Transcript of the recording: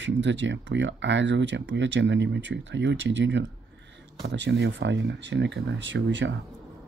平着剪，不要挨着剪，不要剪到里面去，它又剪进去了。好的，现在又发炎了，现在给它修一下啊。